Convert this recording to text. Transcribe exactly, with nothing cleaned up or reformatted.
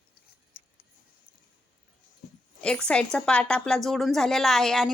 एक साईडचा पार्ट आपला जोडून झालेला आहे आणि.